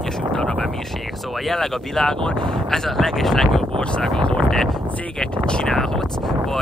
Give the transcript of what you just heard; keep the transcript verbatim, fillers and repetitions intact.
Egyesült Arab Emírségek. Szóval jelenleg a világon ez a leges legjobb ország, ahol te céget csinálhatsz, vagy.